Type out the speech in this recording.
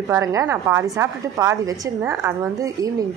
பாருங்கள், நான் பாதி சாப்பிட்டுட்டு பாதி வச்சுருந்தேன். அது வந்து ஈவினிங்.